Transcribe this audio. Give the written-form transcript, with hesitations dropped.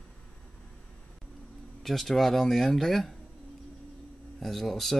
Just to add on the end here, there's a little